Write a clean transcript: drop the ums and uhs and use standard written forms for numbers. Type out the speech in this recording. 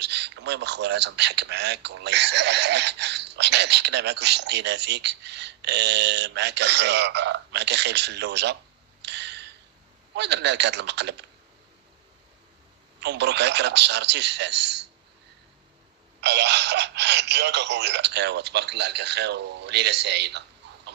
المهم أخويا تنضحك معاك والله يسهل عليك، وحنا ضحكنا معاك وشدينا فيك. معاك أخي الفلوجه، ودرنا لك هذا المقلب، ومبروك عليك راه تشهرتي في فاس. لا ياك أخويا. ايوا تبارك الله عليك أخي، وليلة سعيدة.